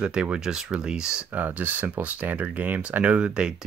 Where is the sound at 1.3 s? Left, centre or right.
Right.